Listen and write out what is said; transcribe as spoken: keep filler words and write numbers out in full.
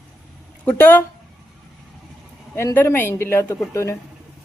കുട്ടോ, എന്തൊരു മൈൻഡില്ലാത്ത കുട്ടൂന്.